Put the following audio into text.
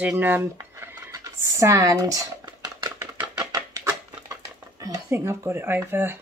In sand. I think I've got it over.